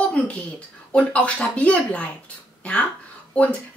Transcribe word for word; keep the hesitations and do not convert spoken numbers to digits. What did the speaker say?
Oben geht und auch stabil bleibt, ja, und